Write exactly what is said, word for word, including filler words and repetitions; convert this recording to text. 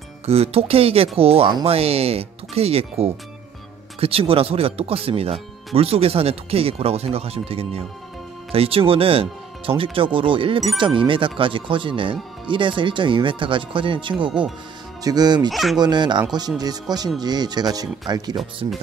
그 토케이 gecko, 악마의 토케이 gecko 그 친구랑 소리가 똑같습니다. 물속에 사는 토케이 gecko라고 생각하시면 되겠네요. 자, 이 친구는 정식적으로 일 점 이 미터까지 커지는, 일에서 일 점 이 미터까지 커지는 친구고, 지금 이 친구는 암컷인지 수컷인지 제가 지금 알 길이 없습니다.